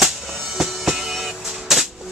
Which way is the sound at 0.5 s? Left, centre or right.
Centre.